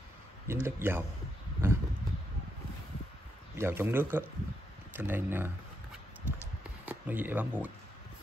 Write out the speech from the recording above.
Dính lớp dầu, dầu trong nước á, cho nên nó dễ bám bụi.